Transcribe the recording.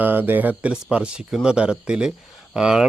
ദേഹത്തിൽ സ്പർശിക്കുന്ന തരത്തിൽ ആണ്.